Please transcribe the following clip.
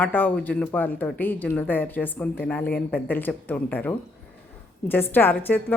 ఆవు జున్ను పాలతోటి జున్ను తయారు చేసుకుని తినాలి అని పెద్దలు చెప్తూ ఉంటారు. జస్ట్ అరచేతిలో.